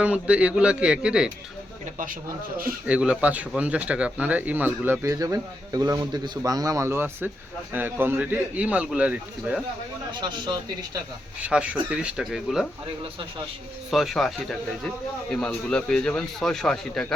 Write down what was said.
মধ্যে এগুলা কি একই রেট? এটা 550। এগুলা 550 টাকা আপনারা এই মালগুলা পেয়ে যাবেন। এগুলোর মধ্যে কিছু বাংলা মালও আছে কম রেটে। এই মালগুলা রেট কি ভাইয়া? 730 টাকা। 730 টাকা এগুলা। আর এগুলো 680। 680 টাকা। এই যে এই মালগুলা পেয়ে যাবেন 680 টাকা।